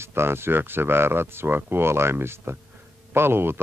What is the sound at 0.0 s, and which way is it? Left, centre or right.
Speech, right.